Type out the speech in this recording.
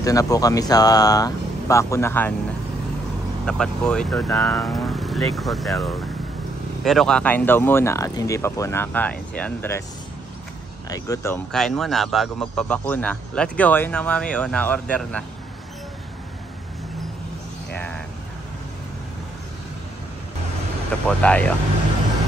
Ito na po kami sa Bakunahan. Tapat po ito ng Lake Hotel. Pero kakain daw muna at hindi pa po nakain si Andres. Ay gutom. Kain muna bago magpabakuna. Let's go. Ayun na mami. Oh, na-order na. Yan. Ito po tayo.